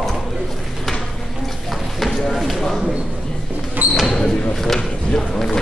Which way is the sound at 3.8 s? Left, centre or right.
Right.